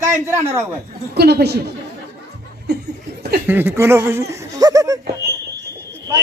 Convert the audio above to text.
कायमच राहणार आहो काय? कुणापाशी? कोणापाशी?